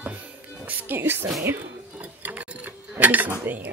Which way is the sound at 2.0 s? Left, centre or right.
Right.